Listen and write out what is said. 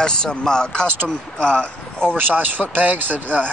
Has some custom oversized foot pegs that